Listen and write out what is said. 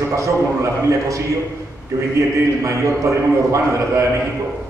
Pasó con la familia Cosío, que hoy en día tiene el mayor patrimonio urbano de la Ciudad de México.